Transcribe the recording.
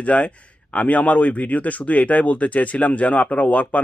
যায়। আমি আমার ওই ভিডিওতে শুধু এটাই বলতে চেয়েছিলাম যেন আপনারা ওয়ার্ক।